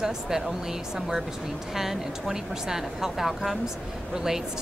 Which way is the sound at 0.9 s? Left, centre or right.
Centre.